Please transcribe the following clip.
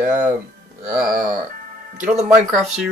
You know the Minecraft series?